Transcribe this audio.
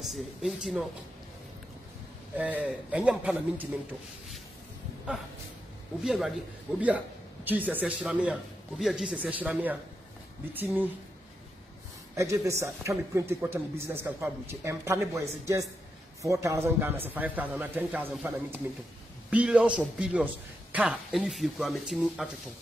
Aseɛ? Enti no, ɛnyɛ mpa na mentumi ntɔ. Ah, obi Awurade, obi a Jesus ahyira me a, obi a Jesus ahyira me a, metumi ɛgye visa, twa me plane ticket, kɔta me business card kɔ aburokyi. Mpa ne boy sɛ just 4,000 Ghana, sɛ 5,000 na 10,000 mpa na mentumi ntɔ. Billions of billions, car ɛne fie kura metumi atoto.